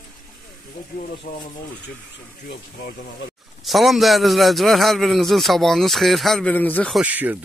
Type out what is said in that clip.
Güya ora salanda nə olur ki, güya qardan ağar. Salam dəyərli izləyicilər, hər birinizin sabahınız xeyir, hər birinizi xoş gördük.